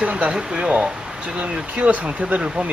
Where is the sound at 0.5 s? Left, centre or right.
Right.